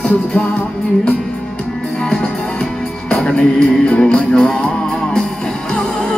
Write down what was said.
Upon you, stuck a needle in your arm.